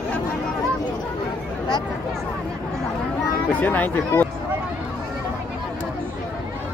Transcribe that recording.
Păi nainte cu.